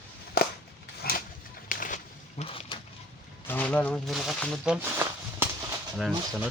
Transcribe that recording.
Wala naman siguro kasunod, tol. Wala na sunod.